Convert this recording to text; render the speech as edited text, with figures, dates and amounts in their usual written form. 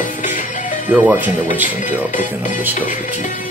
Fish. You're watching the Winston JL Cooking on Discovery TV.